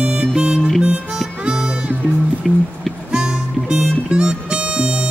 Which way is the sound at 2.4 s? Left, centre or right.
Centre.